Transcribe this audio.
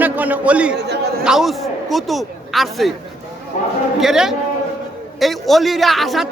অনেক অনেক অলি গাউস কুতুব আসছে। কে রে? এই অলিরা আসার।